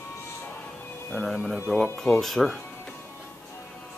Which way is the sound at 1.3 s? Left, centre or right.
Centre.